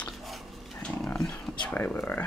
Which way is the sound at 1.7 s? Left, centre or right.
Left.